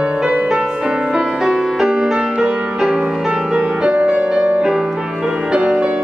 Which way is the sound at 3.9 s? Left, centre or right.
Right.